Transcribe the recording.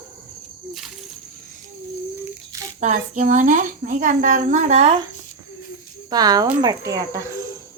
താസ്കി മോനെ, നീ കണ്ടായിരുന്നാടാ? പാവം പട്ടിയാട്ടാ.